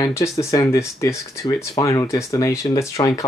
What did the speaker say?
And just to send this disc to its final destination, let's try and cut